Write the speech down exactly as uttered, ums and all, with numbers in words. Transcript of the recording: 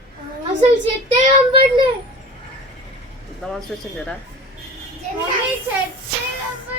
అసలు చెట్టే కనపడలే. ఎంత మంచి వచ్చిందిరా. మమ్మీ, చెట్టే.